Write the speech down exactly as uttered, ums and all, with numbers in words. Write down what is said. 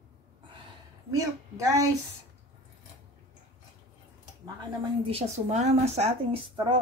Milk, guys. Baka naman hindi siya sumama sa ating straw.